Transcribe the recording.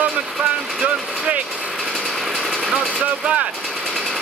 Fans done 6. Not so bad.